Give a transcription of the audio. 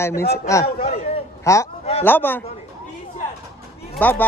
明天啊，好，老板，拜拜。